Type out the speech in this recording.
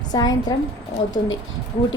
సాయంత్రం అవుతుంది. గూటి.